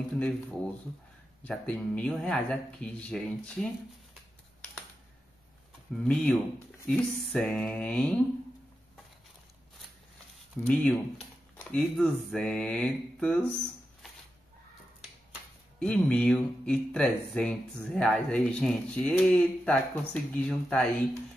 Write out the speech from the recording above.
Nervoso. Já tem R$ 1.000 aqui, gente. 1.100, 1.200 e R$ 1.300 aí, gente. Eita, consegui juntar aí.